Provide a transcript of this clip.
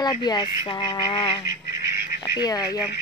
Biasa. Tapi ya yang